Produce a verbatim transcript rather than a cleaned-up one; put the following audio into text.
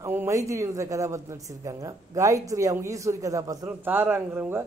அவங்க மைதிலின்ற கதாபாத்திரம் நடிச்சிருக்காங்க. காயத்ரி அவங்க ஈஸ்வரி கதாபாத்திரம். தாராங்கிறவங்க.